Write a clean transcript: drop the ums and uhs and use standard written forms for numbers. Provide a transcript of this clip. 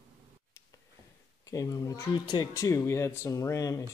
Okay, moment of truth, take two. We had some RAM issues.